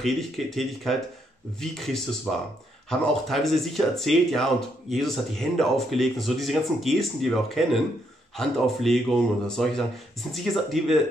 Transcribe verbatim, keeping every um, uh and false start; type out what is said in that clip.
Predigttätigkeit, wie Christus war. Haben auch teilweise sicher erzählt, ja, und Jesus hat die Hände aufgelegt und so diese ganzen Gesten, die wir auch kennen, Handauflegung oder solche Sachen, das sind sicher Sachen, die wir